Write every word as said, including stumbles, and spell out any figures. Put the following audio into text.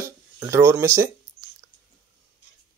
Drawer में से।